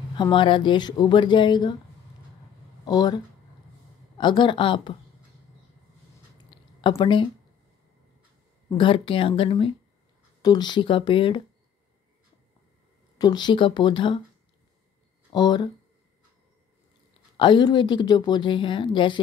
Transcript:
हमारा देश उबर जाएगा। और अगर आप अपने घर के आंगन में तुलसी का पेड़, तुलसी का पौधा और आयुर्वेदिक जो पौधे हैं जैसे।